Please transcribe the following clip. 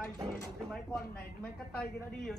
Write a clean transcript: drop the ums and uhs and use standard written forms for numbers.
Gì cái máy con này, máy cắt tay cái đã đi rồi.